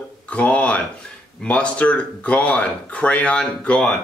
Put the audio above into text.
gone. Mustard, gone. Crayon, gone.